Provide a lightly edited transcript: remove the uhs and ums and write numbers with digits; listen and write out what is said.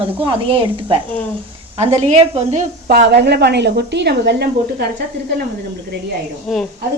அதுக்கும் அதையே எடுத்துப்பேன். அதுலயே இப்போ வந்து வெங்கல பானையில் கொட்டி நம்ம வெல்லம் போட்டு கரைச்சா திருக்கண்ணம் வந்து நம்மளுக்கு ரெடி ஆயிடும். அது.